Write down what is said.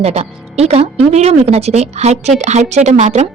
ఇక ఈ వీడియో మీకు నచ్చితే హైప్ చేయడం మాత్రం.